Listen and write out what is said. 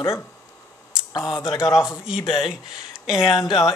That I got off of eBay, and